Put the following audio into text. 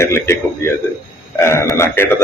நேரில் கேட்க முடியாது. நான் கேட்டதை.